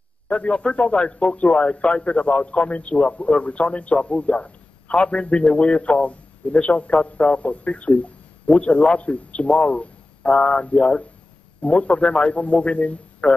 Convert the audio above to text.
The operators I spoke to are excited about returning to Abuja, having been away from the nation's capital for 6 weeks, which elapses tomorrow, and most of them are even moving in.